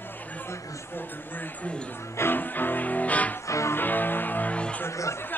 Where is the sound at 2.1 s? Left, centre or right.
Left.